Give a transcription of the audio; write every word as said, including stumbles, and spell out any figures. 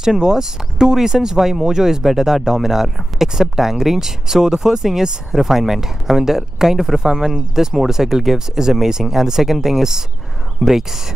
Was two reasons why Mojo is better than Dominar, except tank range. So the first thing is refinement. I mean, the kind of refinement this motorcycle gives is amazing. And the second thing is brakes.